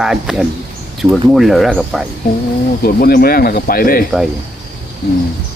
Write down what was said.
อันสวดมนต์แล้วแล้วก็ไป โอ้สวดมนต์ยามมื้อแลงแล้วก็ไปเลย ไป อืม